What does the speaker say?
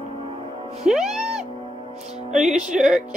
Are you sure?